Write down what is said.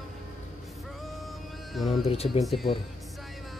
174.